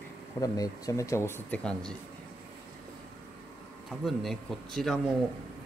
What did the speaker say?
これはめちゃめちゃお酢って感じ。多分ね、こちらも。